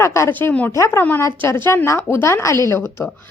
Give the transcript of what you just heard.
प्रकारचे मोठ्या प्रमाणात चर्चांना उधाण आलेलं होतं.